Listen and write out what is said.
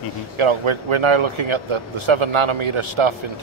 You know, we're now looking at the 7 nanometer stuff in